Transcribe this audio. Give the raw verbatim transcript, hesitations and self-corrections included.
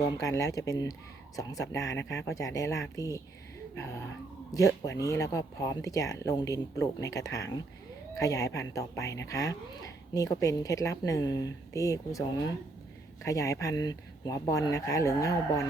วมกันแล้วจะเป็น สอง สัปดาห์นะคะ ก็จะได้รากที่ เยอะกว่านี้แล้วก็พร้อมที่จะลงดินปลูกในกระถาง ขยายพันธุ์ต่อไปนะคะ นี่ก็เป็นเคล็ดลับหนึ่งที่ครูสง ขยายพันธุ์หัวบอลนะคะ หรือเง่าบอล